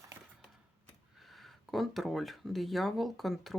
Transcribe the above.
Контроль. Диявол, контроль.